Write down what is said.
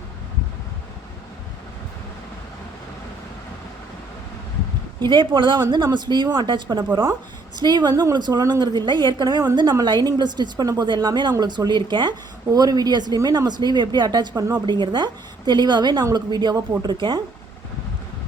இதே போல் தான் வந்து நம்ம ஸ்லீவும் அட்டாச் பண்ண போகிறோம். ஸ்லீவ் வந்து உங்களுக்கு சொல்லணுங்கிறது இல்லை, ஏற்கனவே வந்து நம்ம லைனிங்கில் ஸ்டிச் பண்ணும்போது எல்லாமே நான் உங்களுக்கு சொல்லியிருக்கேன். ஒவ்வொரு வீடியோஸ்லையுமே நம்ம ஸ்லீவ் எப்படி அட்டாச் பண்ணணும் அப்படிங்கிறத தெளிவாகவே நான் உங்களுக்கு வீடியோவாக போட்டிருக்கேன்.